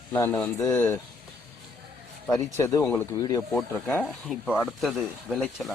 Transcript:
நான் வந்து பறித்தது உங்களுக்கு வீடியோ போட்டிருக்கேன். இப்போ அடுத்தது விளைச்சல்.